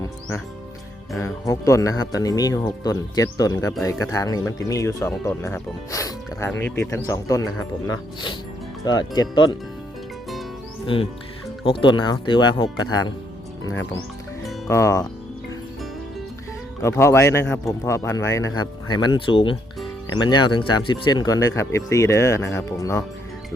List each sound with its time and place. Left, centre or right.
1.2 s speech: centre
10.8 s speech: left
14.7 s speech: centre
16.8 s speech: centre